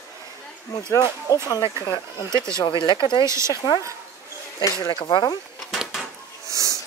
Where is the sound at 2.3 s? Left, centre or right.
Right.